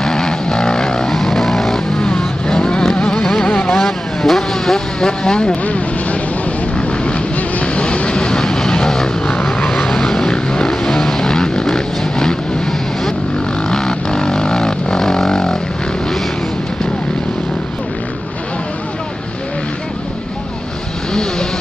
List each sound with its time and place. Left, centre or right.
0.0 s vehicle: centre
2.0 s vehicle: left
3.7 s vehicle: centre; by 5.6 s left
6.8 s vehicle: left
13.7 s vehicle: centre
21.1 s vehicle: centre